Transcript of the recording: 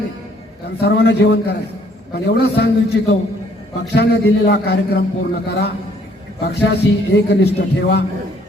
कारण सर्वांना जेवण करायचं. पण एवढंच सांगू इच्छितो, पक्षाने दिलेला कार्यक्रम पूर्ण करा, पक्षाशी एकनिष्ठ ठेवा.